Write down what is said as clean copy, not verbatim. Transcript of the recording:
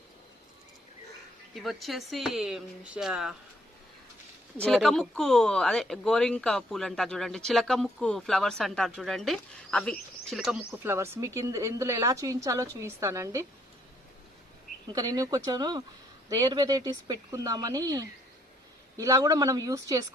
ఇవి వచ్చేసి చిలకముక్కు, అదే గోరింక పూలు అంటారు చూడండి, చిలకముక్కు ఫ్లవర్స్ అంటారు చూడండి, అవి చిలకముక్కు ఫ్లవర్స్. మీకు ఇందులో ఎలా చూపించాలో చూపిస్తానండి. ఇంకా నేను కొంచెం రేర్ వెరైటీస్ పెట్టుకుందామని ఇలా కూడా మనం యూస్ చేసుకో.